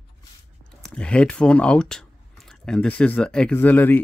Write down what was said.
Headphone out, and this is the auxiliary